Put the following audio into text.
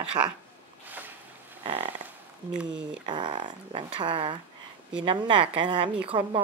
นะคะ มี หลังคา มีน้ำหนักนะคะมีข้อ